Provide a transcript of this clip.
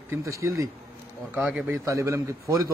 Team तश्कील दी और कहा कि भाई तालिब इल्म की फौरी।